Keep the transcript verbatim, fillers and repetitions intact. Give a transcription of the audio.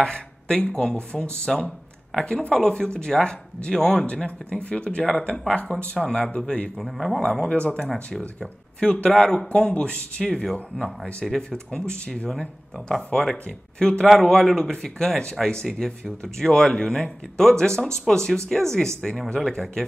Tem como função. Aqui não falou filtro de ar de onde, né? Porque tem filtro de ar até no ar-condicionado do veículo, né? Mas vamos lá, vamos ver as alternativas aqui, ó. Filtrar o combustível. Não, aí seria filtro combustível, né? Então tá fora aqui. Filtrar o óleo lubrificante, aí seria filtro de óleo, né? Que todos esses são dispositivos que existem, né? Mas olha aqui, aqui é